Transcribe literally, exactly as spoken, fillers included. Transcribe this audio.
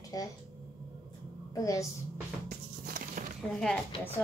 Because look at this.